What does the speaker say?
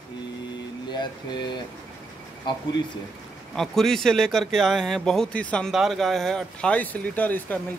ले आए थे अकुरी से। अकुरी से लेकर के आए हैं। बहुत ही शानदार गाय है, 28 लीटर इसका मिल्क।